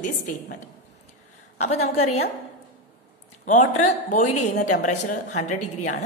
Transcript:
This statement. അപ്പോൾ നമുക്കറിയാം, water boil ചെയ്യുന്ന ടെമ്പറേച്ചർ 100 ഡിഗ്രി ആണ്.